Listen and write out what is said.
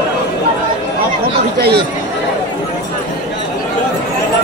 आप फोटो खिंचाइए।